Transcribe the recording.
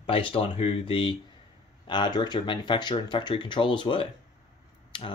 Based on who the director of manufacture and factory controllers were.